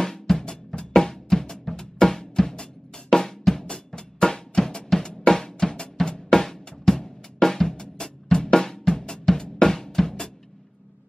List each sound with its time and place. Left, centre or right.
0.0 s drum: centre